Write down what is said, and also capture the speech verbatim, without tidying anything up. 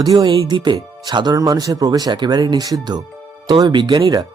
যদিও এই দ্বীপে সাধারণ মানুষের প্রবেশ একেবারেই নিষিদ্ধ, তবে বিজ্ঞানীরা।